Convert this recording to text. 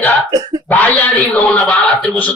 బాల్యాడీలో ఉన్న బాలా త్రిపుర.